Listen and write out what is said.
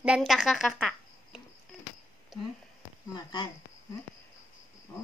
Dan kakak-kakak. Makan.